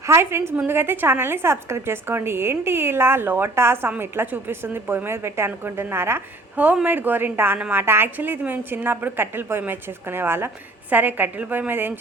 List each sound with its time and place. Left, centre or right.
0.0 s a woman's voice: right